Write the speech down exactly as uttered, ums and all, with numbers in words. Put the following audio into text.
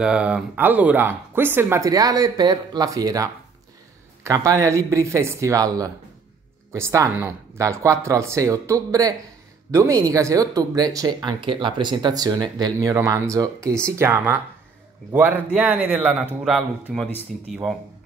Allora, questo è il materiale per la fiera Campania Libri Festival, quest'anno dal quattro al sei ottobre. Domenica sei ottobre c'è anche la presentazione del mio romanzo che si chiama Guardiani della Natura, l'ultimo distintivo.